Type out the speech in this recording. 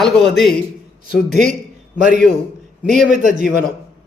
నాలుగవది శుద్ధి మరియు నియమిత జీవనం.